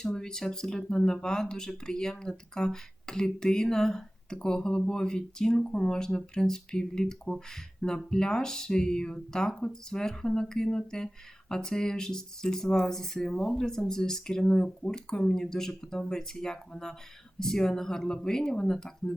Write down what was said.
Чоловіча абсолютно нова, дуже приємна така клітина, такого голубого відтінку, можна, в принципі, влітку на пляж і отак от зверху накинути. А це я вже стилізувала зі своїм образом, зі шкіряною курткою. Мені дуже подобається, як вона сіла на горловині, вона так не